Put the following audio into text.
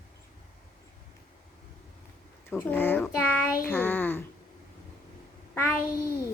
ถูกแล้ว ชูใจ ค่ะ ไป